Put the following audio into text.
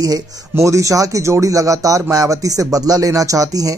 है। मोदी शाह की जोड़ी लगातार मायावती से बदला लेना चाहती है।